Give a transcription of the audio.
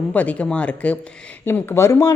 ரொம்ப அதிகமாக இருக்குது, நமக்கு வருமானம்.